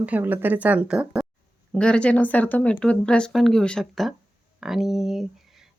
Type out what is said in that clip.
ठेवलं तरी चालतं. गरजेनुसार तुम्ही टूथब्रश पण घेऊ शकता आणि.